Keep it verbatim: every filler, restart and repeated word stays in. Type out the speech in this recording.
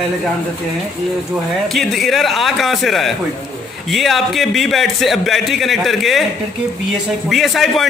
पहले जान देते हैं ये जो है कि एरर आ कहाँ से रहा है। ये आपके बी बैट से बैटरी कनेक्टर के कनेक्टर के B S I B S I point.